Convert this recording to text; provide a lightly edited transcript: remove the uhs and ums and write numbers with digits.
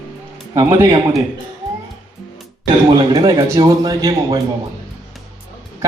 हा, मध्ये घ्या, मध्ये. त्यात मुलांकडे नाही का, जेवत नाही, घे मोबाईल बाबा.